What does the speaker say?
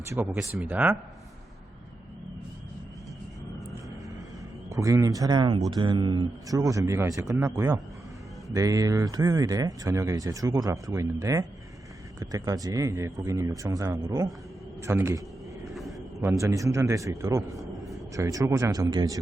찍어 보겠습니다. 고객님 차량 모든 출고 준비가 이제 끝났고요. 내일 토요일에 저녁에 이제 출고를 앞두고 있는데, 그때까지 이제 고객님 요청사항으로 전기 완전히 충전될 수 있도록 저희 출고장 전기에 지금.